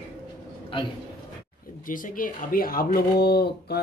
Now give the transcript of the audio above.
आगे जैसे कि अभी आप लोगों का।